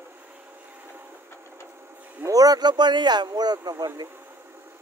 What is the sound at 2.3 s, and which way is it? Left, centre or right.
Speech, right.